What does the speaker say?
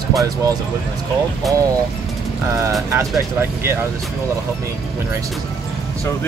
Quite as well as it would when it's cold. All aspects that I can get out of this fuel that'll help me win races. So.